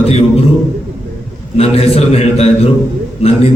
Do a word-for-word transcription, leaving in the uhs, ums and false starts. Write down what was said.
ಪ್ರತಿಯೊಬ್ಬರು ನನ್ನ ಹೆಸರನ್ನು ಹೇಳ್ತಾ ಇದ್ರು. ನನ್ನಿಂದ.